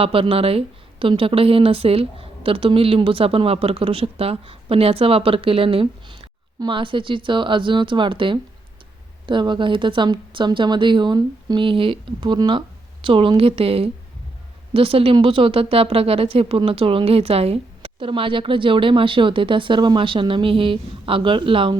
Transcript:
वापरणार आहे. तुमच्याकडे हे नसेल तर तुम्ही लिंबूचा पण वापर करू शकता, पण याचा वापर केल्याने माशाची चव अजूनच वाढते. तर बघा, हे तर चमच्यामध्ये घेऊन मी हे पूर्ण चोळून घेते. जसं लिंबू चोळतात त्या प्रकारेच हे पूर्ण चोळून घ्यायचं आहे. तर माझ्याकडे जेवढे मासे होते त्या सर्व माशांना मी हे आगळ लावून.